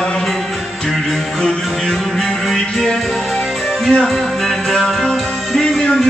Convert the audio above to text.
ရဲ့တူတူကိုသူမျိုးမျိုးတွေရဲ့မြနန္ဒာမင်းမျိုး။